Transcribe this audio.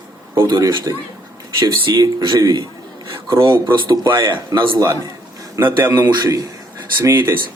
Повторюєш ти, що всі живі. Кров проступає на зламі, на темному шві. Смійтесь.